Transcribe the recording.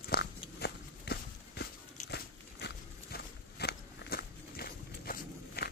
(no speech)